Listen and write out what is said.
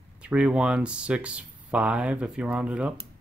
3165 if you round it up.